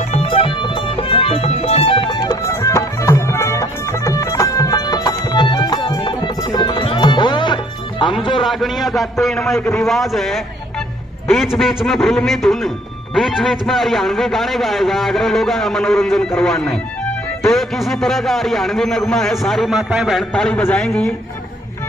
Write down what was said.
और हम जो रागणियां गाते हैं इनमें एक रिवाज है, बीच बीच में फिल्मी धुन, बीच बीच में हरियाणवी गाने गाए जाया करें लोगों का मनोरंजन करवाने। तो एक इसी तरह का हरियाणवी नगमा है, सारी माताएं बहन ताली बजाएंगी।